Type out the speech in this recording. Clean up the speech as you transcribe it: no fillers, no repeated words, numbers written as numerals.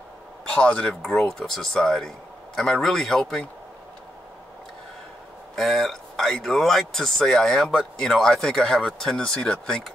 positive growth of society? Am I really helping? And I like to say I am, but I think I have a tendency to think